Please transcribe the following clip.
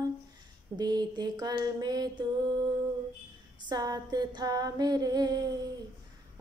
बीते कल में तू साथ था मेरे।